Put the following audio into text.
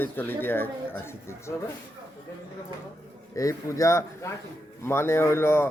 চলিয়া আসিতেছি। এই পূজা মানে হইল।